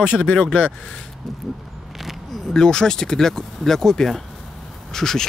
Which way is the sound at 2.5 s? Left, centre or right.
Centre.